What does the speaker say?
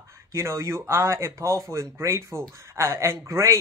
You know, you are a powerful and grateful and great.